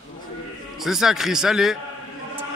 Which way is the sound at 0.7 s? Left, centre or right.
Centre.